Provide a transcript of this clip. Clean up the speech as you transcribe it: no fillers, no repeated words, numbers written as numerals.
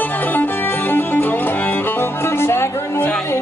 Staggering.